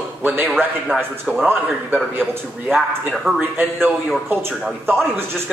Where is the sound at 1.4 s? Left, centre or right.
Right.